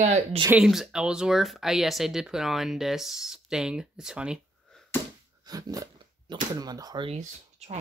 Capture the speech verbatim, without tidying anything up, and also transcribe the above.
Uh, James Ellsworth. Uh, yes, I did put on this thing. It's funny. Don't put him on the Hardys. What's wrong?